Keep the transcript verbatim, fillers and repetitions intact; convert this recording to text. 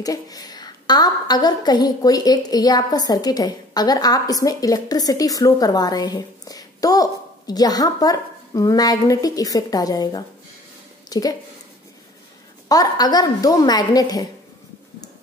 ठीक है, आप अगर कहीं कोई एक, ये आपका सर्किट है, अगर आप इसमें इलेक्ट्रिसिटी फ्लो करवा रहे हैं तो यहां पर मैग्नेटिक इफेक्ट आ जाएगा। ठीक है, और अगर दो मैग्नेट हैं।